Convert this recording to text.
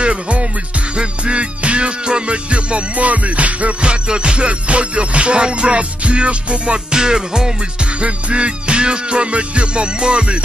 Homies and dig years trying to get my money and pack a check for your phone. I drop tears for my dead homies and dig years trying to get my money.